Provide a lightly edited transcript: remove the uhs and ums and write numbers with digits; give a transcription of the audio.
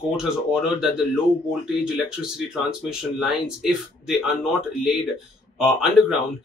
Court has ordered that the low voltage electricity transmission lines, if they are not laid underground,